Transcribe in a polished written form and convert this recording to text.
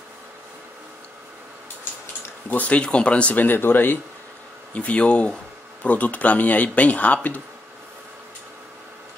Gostei de comprar nesse vendedor aí. Enviou o produto pra mim aí bem rápido.